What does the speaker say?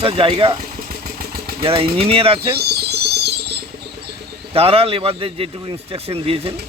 জায়গা যারা ইঞ্জিনিয়ার আছেন তারা লেবারদের যেটুকু ইনস্ট্রাকশন দিয়েছেন।